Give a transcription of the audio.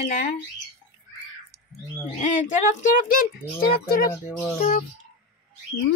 Na. Eh, sarap, sarap din. Sarap, sarap, sarap.